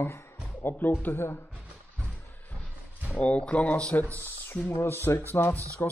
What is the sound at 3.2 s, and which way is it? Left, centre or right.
Speech, left.